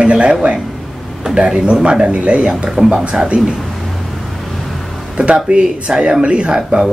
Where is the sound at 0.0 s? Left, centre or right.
Right.